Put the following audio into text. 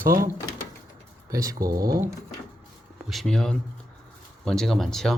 빼시고 보시면 먼지가 많죠.